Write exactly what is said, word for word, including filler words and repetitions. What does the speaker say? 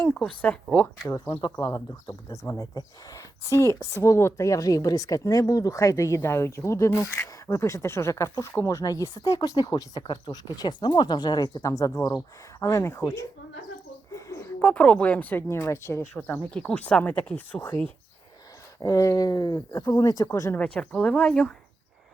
Все. О, телефон поклала, вдруг хто буде дзвонити. Ці сволота, я вже їх бризкати не буду, хай доїдають гудину. Ви пишете, що вже картошку можна їсти. Та якось не хочеться картошки, чесно, можна вже рити там за двором, але не хочу. Попробуємо сьогодні ввечері, що там, який кущ саме такий сухий. Е, полуницю кожен вечір поливаю.